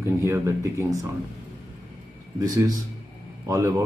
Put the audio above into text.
You can hear the ticking sound. This is all about.